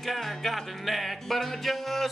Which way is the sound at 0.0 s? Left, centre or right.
Centre.